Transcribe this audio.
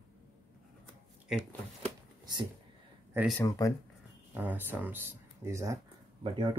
8 point. See, very simple sums these are, but you have to.